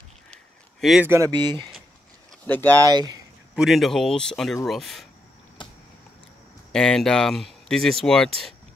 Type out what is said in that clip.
He's gonna be the guy putting the holes on the roof. And this is what